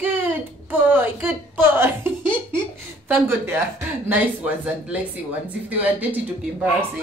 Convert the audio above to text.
Good boy, good boy. Thank God they are nice ones and lacy ones. If they were dirty, it would be embarrassing.